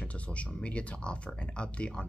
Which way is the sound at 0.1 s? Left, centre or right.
Left.